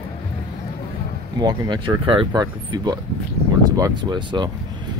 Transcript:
I'm walking back to our car. I parked a few 1 or 2 blocks away, so.